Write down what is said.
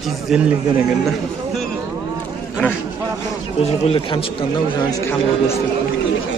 250dan ekanda. Mana qo'zi qo'ylar kam chiqqanda o'shaning uchun kamroq ko'rsatyapman.